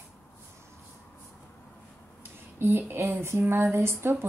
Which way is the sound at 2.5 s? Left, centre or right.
Right.